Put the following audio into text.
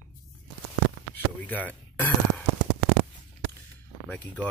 So we got Mechy.